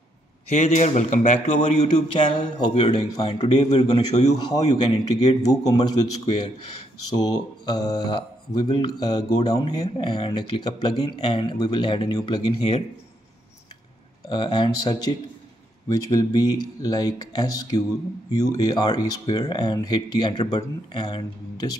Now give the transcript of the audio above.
Hey there, welcome back to our YouTube channel. Hope you're doing fine. Today we're going to show you how you can integrate WooCommerce with Square. So we will go down here and click a plugin, and we will add a new plugin here and search it, which will be like SQUARE Square, and hit the enter button, and this